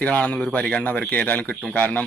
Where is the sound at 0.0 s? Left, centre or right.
Left.